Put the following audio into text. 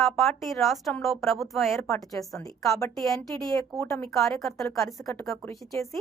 ఆ పార్టీ రాష్ట్రంలో ప్రభుత్వం ఏర్పాటు చేస్తుంది. కాబట్టి ఎన్టీడీఏ కూటమి కార్యకర్తలు కలిసికట్టుగా కృషి చేసి.